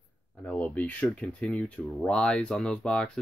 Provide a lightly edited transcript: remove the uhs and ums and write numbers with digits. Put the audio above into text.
MLOB should continue to rise on those boxes.